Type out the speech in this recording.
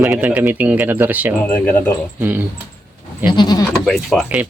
Magandang gamitin ganador siya. Oh. Ang ganador, oh. Yan. Mabait pa. Kaya.